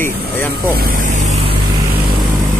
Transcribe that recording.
Ayan po.